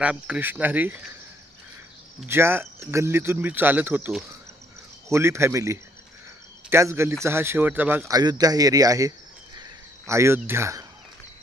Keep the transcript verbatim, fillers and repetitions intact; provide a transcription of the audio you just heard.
रामकृष्ण हरी. ज्या गल्लीतून मी चालत होतो, होली फॅमिली, त्याच गल्लीचा हा शेवटचा भाग अयोध्या एरिया आहे. अयोध्या.